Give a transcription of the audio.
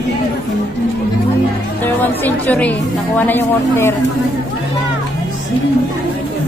After one century, nakuha na yung order.